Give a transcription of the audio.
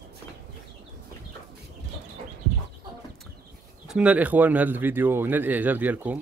نتمنى الاخوان من هذا الفيديو ينال الإعجاب ديالكم.